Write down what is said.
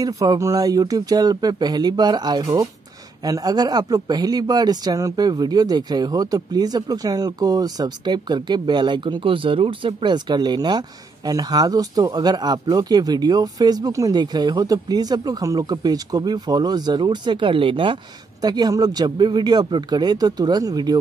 Formula YouTube channel पे पहली बार आए हो एंड अगर आप लोग पहली बार इस चैनल पे वीडियो देख रहे हो तो प्लीज़ आप लोग चैनल को सब्सक्राइब करके बेल आइकन को ज़रूर से प्रेस कर लेना। एंड हाँ दोस्तों, अगर आप लोग ये वीडियो फेसबुक में देख रहे हो तो प्लीज़ आप लोग हम लोग के पेज को भी फॉलो ज़रूर से कर लेना, ताकि हम लोग जब भी वीडियो अपलोड करें तो तुरंत वीडियो।